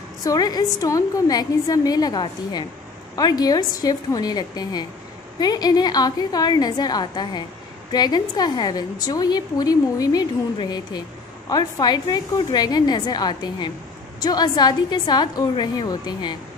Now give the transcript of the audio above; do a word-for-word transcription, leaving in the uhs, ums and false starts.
सोरल इस स्टोन को मैकेनिज्म में लगाती है और गियर्स शिफ्ट होने लगते हैं। फिर इन्हें आखिरकार नज़र आता है ड्रैगन्स का हेवन, जो ये पूरी मूवी में ढूंढ रहे थे, और फाइट्रैक को ड्रैगन नज़र आते हैं जो आज़ादी के साथ उड़ रहे होते हैं।